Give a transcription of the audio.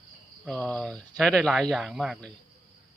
ใช้ได้หลายอย่างมากเลย